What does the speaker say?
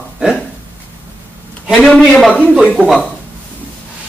예? 해면 위에 막 임도 있고 막.